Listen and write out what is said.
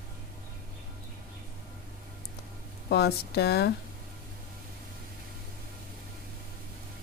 5টা।